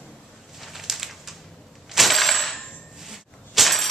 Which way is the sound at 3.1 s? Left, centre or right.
Centre.